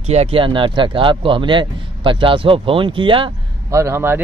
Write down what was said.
क्या क्या नाटक, आपको हमने पचासों फोन किया और हमारे।